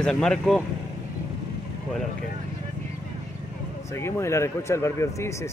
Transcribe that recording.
Al marco, con el arquero. Seguimos en la recocha del Barbie Ortiz.